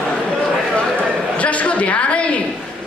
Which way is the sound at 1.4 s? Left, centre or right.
Left.